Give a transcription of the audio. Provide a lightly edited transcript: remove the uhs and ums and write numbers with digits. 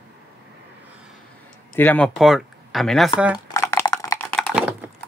Tiramos por amenaza.